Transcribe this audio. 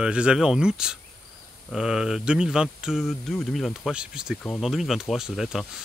Je les avais en août 2022 ou 2023, je sais plus c'était quand, non 2023 ça devait être, hein.